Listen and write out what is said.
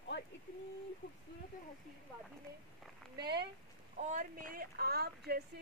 और इतनी खूबसूरत और हसीन वादी में मैं और मेरे आप जैसे।